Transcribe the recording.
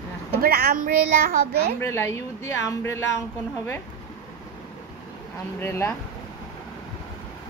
এবার আমব্রেলা হবে। Umbrella, you দিয়ে আমব্রেলা অঙ্কন হবে। আমব্রেলা।